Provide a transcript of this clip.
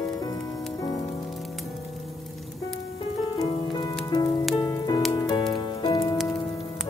(no speech)